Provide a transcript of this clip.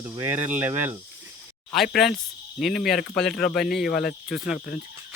వేరే level. Hi friends, నేను మీ అరకు పల్లెటూరు అబ్బాయిని. ఇవాళ చూసిన ఫ్రెండ్స్.